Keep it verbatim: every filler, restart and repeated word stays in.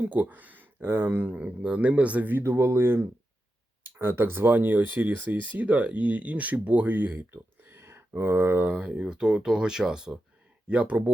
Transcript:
Ем, ними завідували е, так звані Осіріси Ісіда і інші боги Єгипту е, того часу. Я про